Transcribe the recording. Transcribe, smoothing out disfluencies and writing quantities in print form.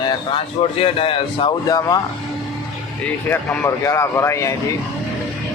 Transport છે સાઉદામાં, એ એક number કેળા ભરાય અહીંથી.